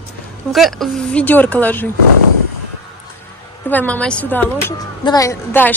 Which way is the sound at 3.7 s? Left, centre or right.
Centre.